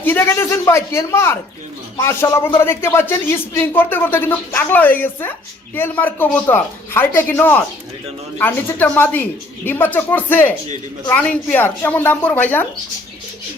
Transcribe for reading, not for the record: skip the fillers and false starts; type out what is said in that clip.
কি দেখাতেছেন ভাই? টেলমার্ক। মাশাআল্লাহ বন্ধুরা দেখতে পাচ্ছেন স্প্রিং করতে করতে কিন্তু পাগলা হয়ে গেছে। টেলমার্ক কবুতর, হাইটা কি নট আর নিচেরটা মাদি, ডিম বাচ্চা করছে, রানিং পেয়ার। কেমন দাম পড়বে ভাইজান?